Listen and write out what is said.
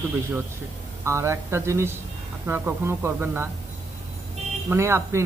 বেশি হচ্ছে। আর একটা জিনিস আপনারা কখনো করবেন না, মানে আপনি।